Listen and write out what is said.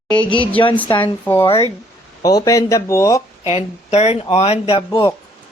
Okay, Gideon Stanford, open the book and turn on the book.